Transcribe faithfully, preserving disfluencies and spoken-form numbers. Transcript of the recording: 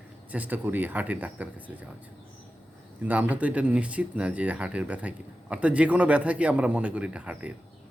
চেষ্টা করি হার্টের ডাক্তারের কাছে যাওয়ার জন্য। কিন্তু আমরা তো এটা নিশ্চিত না যে হার্টের ব্যথা কিনা। অর্থাৎ যে কোনো ব্যথাকে আমরা মনে করি এটা হার্টের।